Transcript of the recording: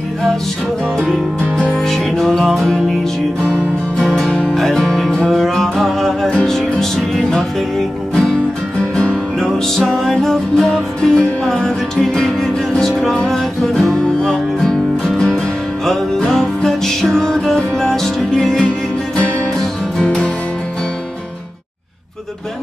Has to hurry, she no longer needs you, and in her eyes you see nothing. No sign of love behind the tears cried for no one. A love that should have lasted years. For the